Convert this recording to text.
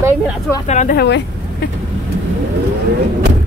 Ve, mira, hasta dónde se fue.